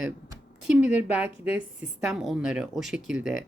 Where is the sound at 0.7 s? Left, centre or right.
Centre.